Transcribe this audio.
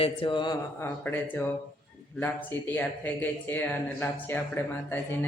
જો આપણે જો લાપસી તૈયાર થઈ ગઈ છે અને લાપસી આપણે માતાજીને.